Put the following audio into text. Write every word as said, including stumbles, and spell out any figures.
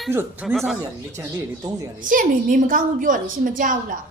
ပြီးတော့ထမင်းစားစရာလေးလေကြံသေးတယ်လေသုံးစရာလေး။ ရှင့်မေနေမကောင်းဘူးပြောရလေရှင်မကြားဘူးလား။